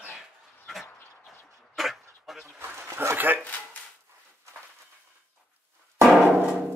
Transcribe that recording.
Okay.